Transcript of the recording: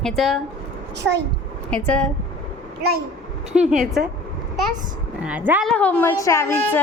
ह्याचं? ह्याचं? ह्याचं? हा, झालं होमवर्क श्रावीचं.